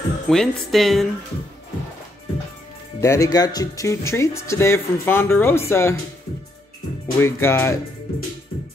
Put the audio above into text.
Winston, Daddy got you two treats today from Fonderosa. We got